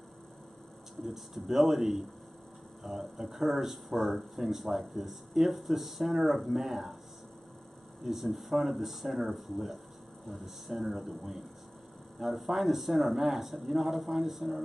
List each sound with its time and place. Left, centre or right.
1.0 s speech: centre
8.0 s speech: centre